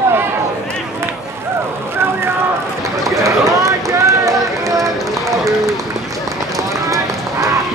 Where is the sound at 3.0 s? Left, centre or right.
Right.